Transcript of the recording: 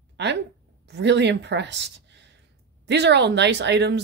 I'm really impressed. These are all nice items.